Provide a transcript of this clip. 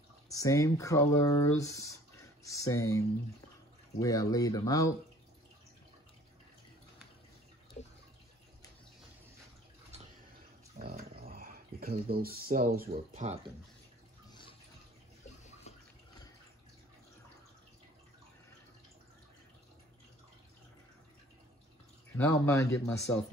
Same colors, same way I laid them out. Because those cells were popping. And I don't mind getting myself